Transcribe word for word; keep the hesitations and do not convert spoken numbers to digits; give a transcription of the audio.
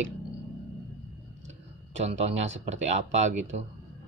Contohnya seperti apa gitu.